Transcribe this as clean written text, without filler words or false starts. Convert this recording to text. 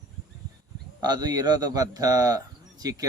ಅದು ಇರೋದು ಬದ್ಧ ಚಿಕ್ಕ.